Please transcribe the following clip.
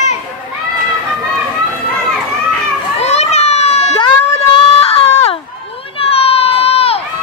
Uno! Go, Uno! Uno!